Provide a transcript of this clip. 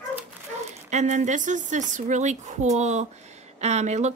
And then this is this really cool, it looks